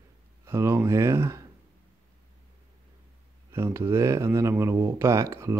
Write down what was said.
Along here, down to there, and then I'm going to walk back along.